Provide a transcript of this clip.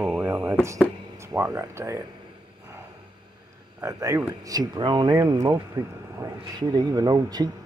Oh well, that's why I got that. They were cheaper on them than most people. Shit, even old cheap.